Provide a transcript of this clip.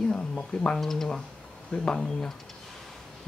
Một cái băng luôn nha bạn, cái băng luôn nha.